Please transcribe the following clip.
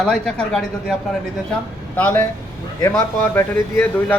Alloy চাকার গাড়ি যদি আপনারা নিতে চান তাহলে এমআর পাওয়ার ব্যাটারি দিয়ে 2 লাখ।